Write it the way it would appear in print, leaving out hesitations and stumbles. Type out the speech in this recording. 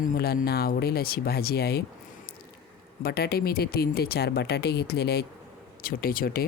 मुलांना आवडेल अशी भाजी आहे. बटाटे मी ते 3 ते 4 बटाटे घेतलेले आहेत छोटे छोटे.